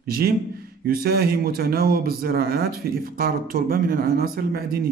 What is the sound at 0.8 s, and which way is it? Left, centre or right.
Speech, right.